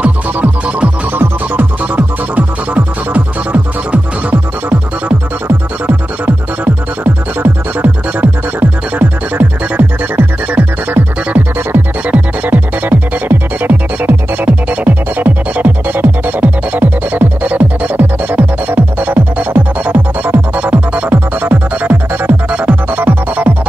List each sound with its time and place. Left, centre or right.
0.0 s music: right
1.1 s music: right
21.1 s music: right
22.5 s music: right
22.8 s music: right